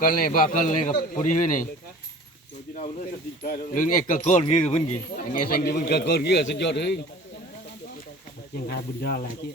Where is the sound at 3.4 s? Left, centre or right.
Left.